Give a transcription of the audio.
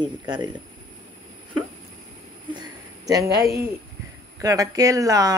ഇരിക്കാറില്ല. ചങ്ങായി കിടക്കയിലുള്ള.